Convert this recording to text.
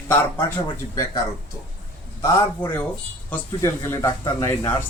তার পাশাপাশি বেকারত্ব, তারপরেও হসপিটাল গেলে ডাক্তার নাই, নার্স।